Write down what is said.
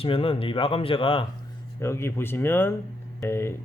보시면은 이 마감재가 여기 보시면.